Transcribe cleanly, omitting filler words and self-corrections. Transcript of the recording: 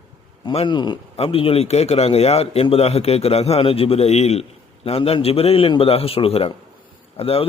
மன் அப்படின்னு சொல்லி கேட்குறாங்க, யார் என்பதாக கேட்குறாங்க. ஆனால் ஜிப்ரீல், நான் தான் ஜிப்ரீல் என்பதாக சொல்கிறாங்க. அதாவது